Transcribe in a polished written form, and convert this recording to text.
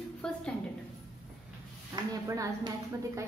First standard. आणि आपण आज मॅथ्समध्ये काय